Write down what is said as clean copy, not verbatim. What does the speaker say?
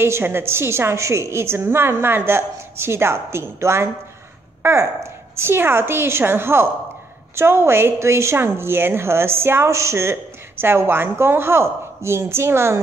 一层的砌上去，一直慢慢的砌到顶端。二、砌好第一层后，周围堆上盐和硝石，在完工后引进了。